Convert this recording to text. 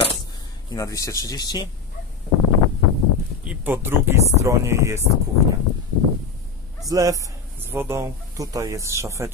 I na 230. I po drugiej stronie jest kuchnia. Zlew z wodą, tutaj jest szafeczka.